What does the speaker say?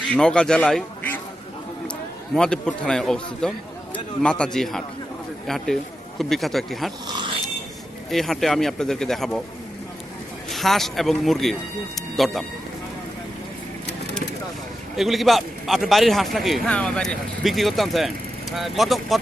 নওগাঁ জেলায় মহাদেবপুর থানায় অবস্থিত মাতাজি হাট। এই হাটটি খুব বিখ্যাত একটি হাট। এই হাটে আমি আপনাদেরকে দেখাবো হাঁস এবং মুরগির দরদাম। এগুলি কি বা আপনার বাড়ির হাঁস নাকি? হ্যাঁ, আমার বাড়ির হাঁস। বিক্রি করতে আনছেন? কত কত?